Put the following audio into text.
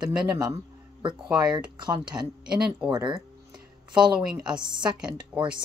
The minimum required content in an order following a second or